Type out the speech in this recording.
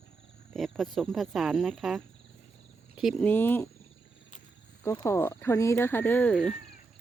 แบบผสมผสานนะคะ คลิปนี้ ก็ขอเท่านี้เด้อค่ะเด้อ